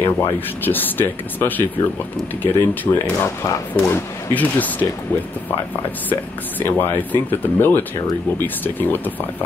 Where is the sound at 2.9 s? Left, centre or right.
Left.